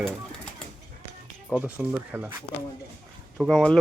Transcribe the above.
কত সুন্দর খেলা, টোকা মারলে।